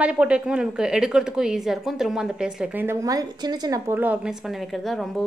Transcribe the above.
மாதிரி போட்டு வைக்கும்போது நமக்கு எடுக்கிறதுக்கும் ஈஸியாக இருக்கும். திரும்ப அந்த பிளேஸில் வைக்கணும். இந்த மாதிரி சின்ன சின்ன பொருளை ஆர்கனைஸ் பண்ணி வைக்கிறது தான் ரொம்ப.